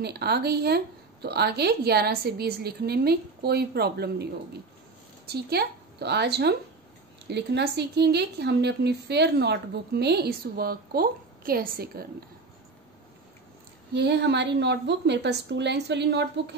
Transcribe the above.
आ गई है तो आगे 11 से 20 लिखने में कोई प्रॉब्लम नहीं होगी। ठीक है, तो आज हम लिखना सीखेंगे कि हमने अपनी फेयर नोटबुक में इस वर्क को कैसे करना है। यह है हमारी नोटबुक, मेरे पास 2 लाइंस वाली नोटबुक।